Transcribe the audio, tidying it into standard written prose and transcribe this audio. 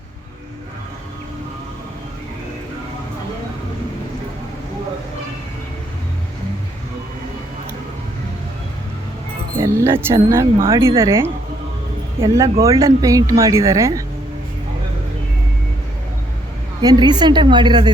ಎಲ್ಲ ಚೆನ್ನಾಗಿ ಮಾಡಿದ್ದಾರೆ. ಎಲ್ಲ ಗೋಲ್ಡನ್ ಪೇಂಟ್ ಮಾಡಿದ್ದಾರೆ. ಏನು ರೀಸೆಂಟಾಗಿ ಮಾಡಿರೋದು.